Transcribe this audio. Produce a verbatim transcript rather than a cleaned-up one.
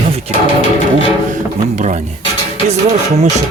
Вона витікає по мембрані. І зверху ми ще.